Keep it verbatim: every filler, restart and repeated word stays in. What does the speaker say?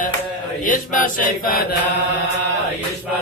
Yishba Shefada, Yishba.